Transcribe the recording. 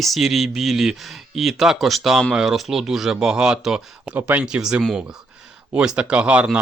Сірі й білі, і також там росло дуже багато опеньків зимових. Ось така гарна.